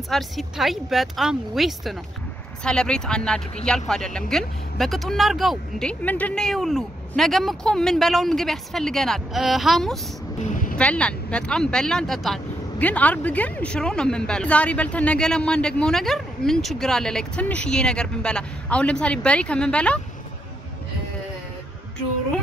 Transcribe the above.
አንጻር ሲታይ በጣም waste ነው። Celebrate አናድርግ እያልኩ አይደለም፣ ግን በቅጡ እናርገው። እንዴ ምንድነው ይሄ ሁሉ? ነገም እኮ የምንበላውን ምግብ ያስፈልገናል። ሐሙስ በላን፣ በጣም በላን፣ ጠጣን። ግን አርብ ግን ሽሮ ነው የምንበላው። ዛሬ በልተን ነገ ለማን ደግሞ ነገር ምን ችግር አለ? Like ትንሽዬ ነገር ብንበላ፣ አሁን ለምሳሌ በሬ ከምንበላ ዶሮ።